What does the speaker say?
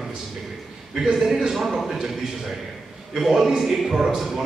Disintegrate. Because then it is not Dr. Jagdish's idea. If all these 8 products have gone